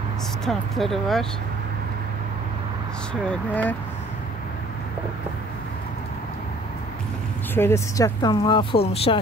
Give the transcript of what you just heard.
Su tankları var. Şöyle. Şöyle sıcaktan mahvolmuş.